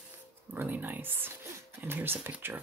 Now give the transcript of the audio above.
Really nice. And here's a picture of